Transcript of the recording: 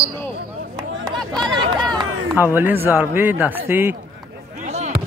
Аввалин зарбаи дастаи.